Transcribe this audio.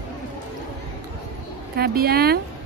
Kavya.